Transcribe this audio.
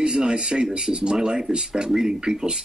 Reason I say this is my life is spent reading people's